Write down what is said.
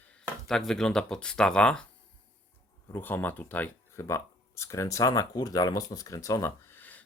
Tak wygląda podstawa. Ruchoma tutaj chyba skręcana, kurde, ale mocno skręcona.